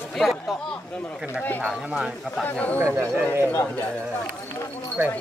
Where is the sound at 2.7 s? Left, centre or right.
Right.